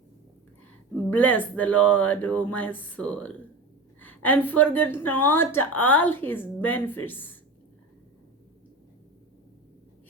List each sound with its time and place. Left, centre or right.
0.9 s a woman's voice: centre